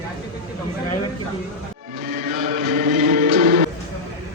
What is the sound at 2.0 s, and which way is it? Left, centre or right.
Music, right.